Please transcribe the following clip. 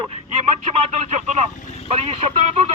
ఈ మంచి మాటలు చెప్తున్నాం. మరి ఈ శబ్దం.